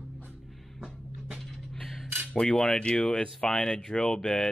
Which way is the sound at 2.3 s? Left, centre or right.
Centre.